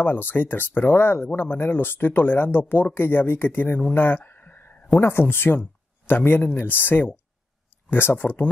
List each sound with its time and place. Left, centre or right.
0.0 s speech: left
4.2 s a sound: left
5.0 s speech: left
8.2 s speech: left